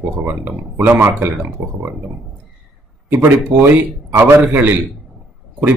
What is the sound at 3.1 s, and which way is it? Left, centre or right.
Speech, right.